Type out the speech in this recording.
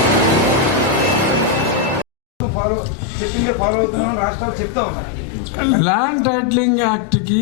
Follow చెప్పిందే follow అవుతున్నాం రాష్ట్రాలు చెప్తా ఉన్నారు. Land titling యాక్ట్కి.